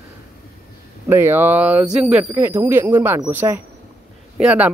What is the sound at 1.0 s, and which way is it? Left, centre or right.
Speech, centre.